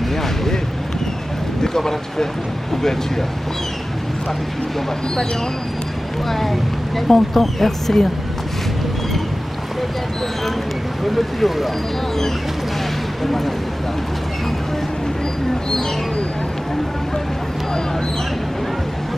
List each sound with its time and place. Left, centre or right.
0.1 s speech: centre
1.6 s speech: centre
6.2 s speech: centre
11.1 s speech: centre
13.2 s speech: centre